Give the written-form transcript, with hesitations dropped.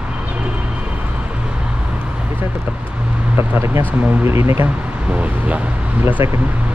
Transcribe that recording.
Tapi saya tetap tertariknya sama mobil ini, Kang. Oh, iya. Jelas saya kan.